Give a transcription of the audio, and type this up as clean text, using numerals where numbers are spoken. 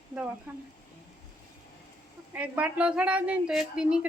દવાખાને. એક બાટલો ચડાવી દે ને તો એક દી નીકળે.